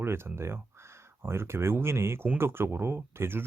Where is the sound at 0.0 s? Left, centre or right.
Right.